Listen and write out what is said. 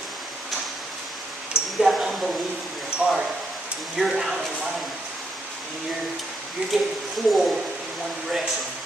If you got unbelief in your heart, then you're out of alignment. And you're getting pulled in one direction.